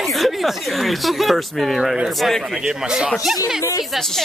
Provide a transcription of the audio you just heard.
First meeting right here. I gave him my socks. Yes, he's up there.